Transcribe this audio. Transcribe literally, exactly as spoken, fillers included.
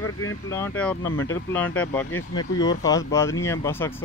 Evergreen plant है और ornamental plant है। बाकी इसमें कोई और ख़ास बात नहीं है, बस अक्सर।